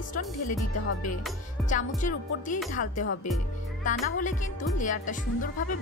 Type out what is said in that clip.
মিশ্রণ ঢেলে দিতে হবে। চামচের উপর দিয়েই ঢালতে হবে, তা না হলে কিন্তু লেয়ারটা সুন্দরভাবে।